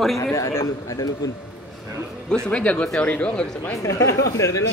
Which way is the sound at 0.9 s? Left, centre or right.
Left.